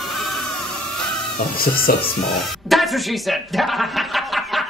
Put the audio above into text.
Oh, this is so small. That's what she said.